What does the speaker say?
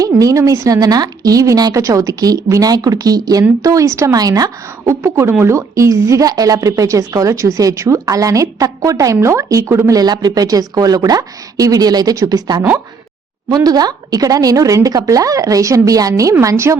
నేను మీ సునందన. ఈ వినాయక చవితికి వినాయకుడికి ఎంతో ఇష్టమైన ఉప్పు కుడుములు ఈజీగా ఎలా ప్రిపేర్ చేసుకోవాలో చూసేయచ్చు. అలానే తక్కువ టైంలో ఈ కుడుములు ఎలా ప్రిపేర్ చేసుకోవాలో కూడా ఈ వీడియోలో అయితే చూపిస్తాను. ముందుగా ఇక్కడ నేను 2 కప్పుల రేషన్ బియ్యాన్ని మంచిగా